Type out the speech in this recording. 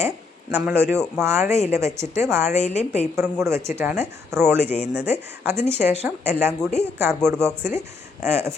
നമ്മളൊരു വാഴയില വെച്ചിട്ട്, വാഴയിലയും പേപ്പറും കൂടെ വെച്ചിട്ടാണ് റോള് ചെയ്യുന്നത്. അതിനുശേഷം എല്ലാം കൂടി കാർഡ്ബോർഡ് ബോക്സിൽ.